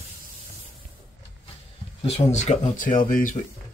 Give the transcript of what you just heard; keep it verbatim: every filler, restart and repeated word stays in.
This one's got no T R Vs, but